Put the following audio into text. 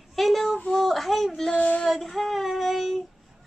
Hello po! Hi vlog! Hi!